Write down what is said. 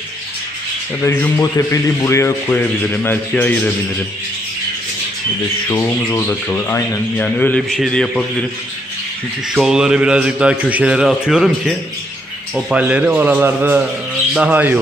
Ya da jumbo tepeli buraya koyabilirim. Erkeğe ayırabilirim. Ya da şovumuz orada kalır. Aynen, yani öyle bir şey de yapabilirim. Çünkü şovları birazcık daha köşelere atıyorum ki opalleri oralarda daha iyi.